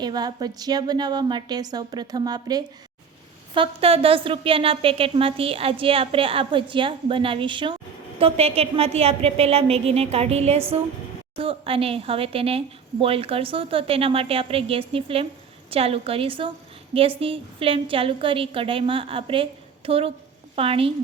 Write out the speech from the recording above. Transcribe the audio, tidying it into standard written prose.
એવા ભજીયા બનાવવા માટે સૌપ્રથમ આપણે ફક્ત 10 રૂપિયાના પેકેટમાંથી આજે આપણે આ ભજીયા બનાવીશું. તો પેકેટમાંથી આપણે પહેલાં મેગીને કાઢી લેશું અને હવે તેને બોઇલ કરશું. તો તેના માટે આપણે ગેસની ફ્લેમ ચાલુ કરીશું. ગેસની ફ્લેમ ચાલુ કરી કઢાઈમાં આપણે થોડુંક પાણી.